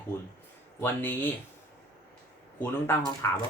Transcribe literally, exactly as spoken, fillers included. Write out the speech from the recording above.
คุณ วันนี้ คุณต้องตั้งคำถามว่า